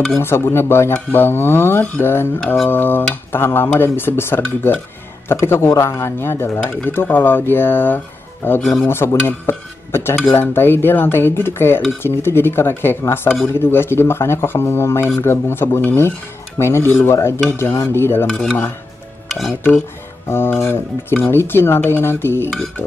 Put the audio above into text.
Gelembung sabunnya banyak banget dan tahan lama dan bisa besar juga. Tapi kekurangannya adalah ini tuh kalau dia gelembung sabunnya pecah di lantai, dia lantainya itu kayak licin gitu, jadi karena kayak kena sabun gitu guys. Jadi makanya kalau kamu mau main gelembung sabun ini, mainnya di luar aja, jangan di dalam rumah, karena itu bikin licin lantainya nanti gitu.